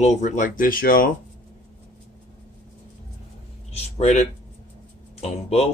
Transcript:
Over it like this, y'all. Spread it on both.